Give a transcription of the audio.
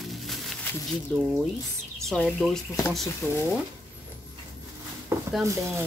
Pedi dois, só é dois por consultor. Também.